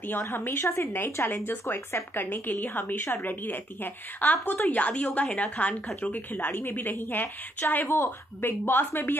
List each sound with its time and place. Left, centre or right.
0.2 s a woman's voice: left
7.9 s a woman's voice: left